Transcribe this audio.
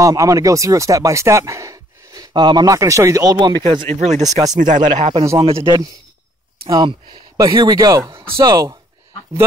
I'm going to go through it step by step. I'm not going to show you the old one because it really disgusts me that I let it happen as long as it did. But here we go. So the